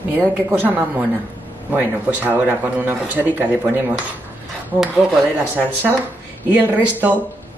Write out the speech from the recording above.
Mirad qué cosa más mona. Bueno, pues ahora con una cucharica le ponemos un poco de la salsa y el resto.